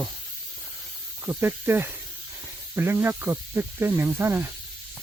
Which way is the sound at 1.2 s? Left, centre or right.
Right.